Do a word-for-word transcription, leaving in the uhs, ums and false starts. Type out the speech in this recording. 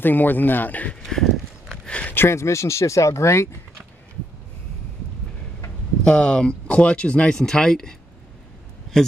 Nothing more than that. Transmission shifts out great. Um, clutch is nice and tight. As